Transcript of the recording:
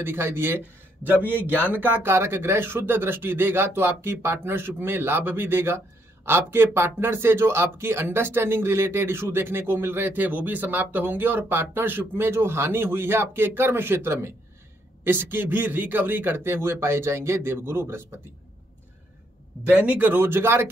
दिखाई दिए। जब ये ज्ञान का कारक ग्रह शुद्ध दृष्टि देगा तो आपकी पार्टनरशिप में लाभ भी देगा। आपके पार्टनर से जो आपकी understanding related issue देखने को मिल रहे थे वो भी समाप्त होंगे और पार्टनरशिप में जो हानि हुई है आपके कर्म क्षेत्र में, इसकी भी रिकवरी करते हुए पाए जाएंगे देवगुरु बृहस्पति। दैनिक रोजगार।